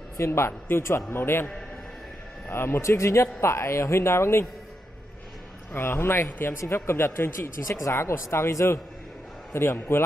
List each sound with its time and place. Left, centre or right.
0.2 s a man's voice: left
2.5 s speech: left
2.8 s a man's voice: left
5.7 s a man's voice: left